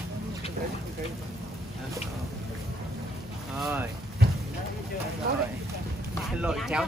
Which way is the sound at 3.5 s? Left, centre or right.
Centre.